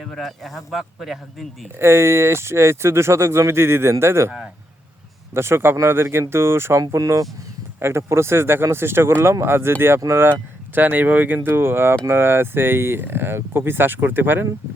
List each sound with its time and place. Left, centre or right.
0.2 s speech: centre
1.8 s speech: right
5.3 s speech: right
6.9 s speech: right
7.8 s speech: right